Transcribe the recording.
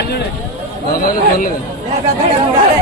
బాబాయ్లు.